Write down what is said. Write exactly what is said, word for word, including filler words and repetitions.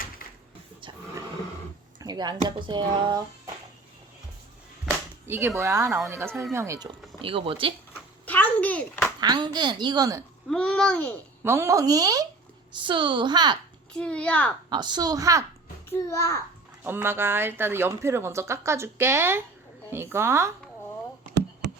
자, 여기 앉아보세요. 이게 뭐야? 라온이가 설명해줘. 이거 뭐지? 당근. 당근. 이거는? 멍멍이. 멍멍이. 수학. 주역. 아, 수학. 주역. 엄마가 일단은 연필을 먼저 깎아줄게. 이거. 어.